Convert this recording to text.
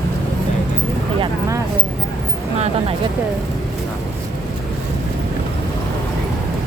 ขยันมากเลย มาตอนไหนก็เจอ